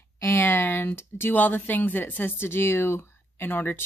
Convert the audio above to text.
and do all the things that it says to do in order